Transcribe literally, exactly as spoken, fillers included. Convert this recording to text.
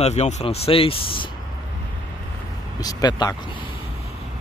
Avião francês, um espetáculo.